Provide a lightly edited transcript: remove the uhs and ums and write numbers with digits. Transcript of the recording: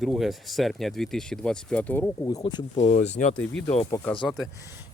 2 серпня 2025 року, і хочу зняти відео, показати,